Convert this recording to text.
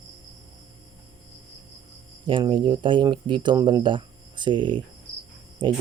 Yan, medyo tahimik dito ang banda kasi medyo